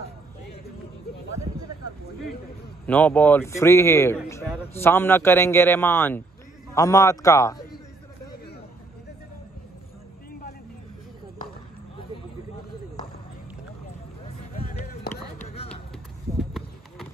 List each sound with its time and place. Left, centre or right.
2.9 s a man's voice: centre
14.2 s a sound: left
15.4 s music: centre